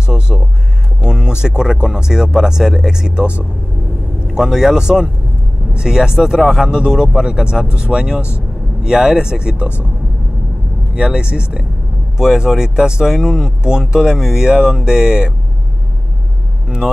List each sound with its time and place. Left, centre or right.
0.0 s speech: right
4.3 s speech: centre
11.0 s speech: right
12.2 s speech: centre
16.6 s speech: centre